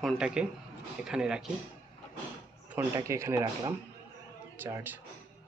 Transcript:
ফোনটাকে এখানে রাখি, ফোনটাকে এখানে রাখলাম, চার্জ।